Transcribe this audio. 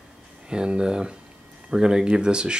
And we're going to give this a